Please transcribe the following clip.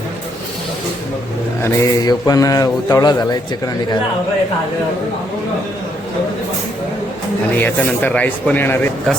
आणि ह्यो पण उतावळा झालाय चिकन हंडी खायला. आणि याच्यानंतर राईस पण येणार आहे.